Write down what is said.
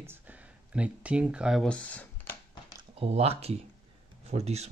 And I think I was lucky for this.